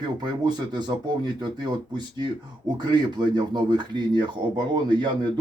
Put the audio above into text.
Примусити заповнити оті от пусті укріплення в нових лініях оборони. Я не